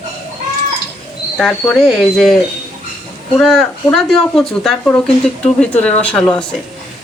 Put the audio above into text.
তারপরে এই যে পোড়া পোড়া দেওয়া কচু, তারপরেও কিন্তু একটু ভিতরে রসালো আছে।